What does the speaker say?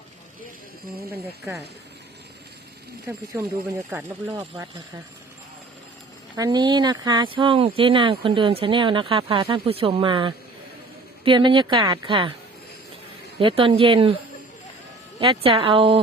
นี่บรรยากาศ ท่านผู้ชมดูบรรยากาศรอบๆวัดนะคะ วันนี้นะคะช่องเจ๊นางคนเดิม Channel นะคะ พาท่านผู้ชมมา เปลี่ยนบรรยากาศค่ะ เดี๋ยวตอนเย็น แอดจะเอา